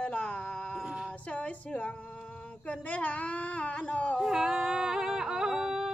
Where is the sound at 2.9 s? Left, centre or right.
Left.